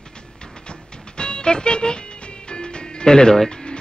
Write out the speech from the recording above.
Test ఏంటి? లేదు.